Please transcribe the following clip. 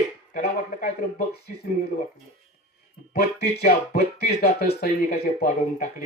त्याला वाटलं काय तर बक्षीस मिळेल वाटलं. 32च्या 32 दात सैनिकाचे पाडून टाकले.